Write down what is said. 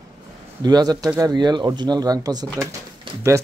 2000 টাকা real original রাংপা ছাতার best.